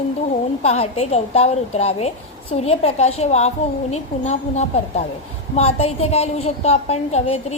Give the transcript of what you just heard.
होऊन पहाटे गवतावर उतरावे, सूर्यप्रकाशे वाफ होऊन पुन्हा पुन्हा परतावे. मग आता इथे काय लिहू शकतो आपण? कवयित्री.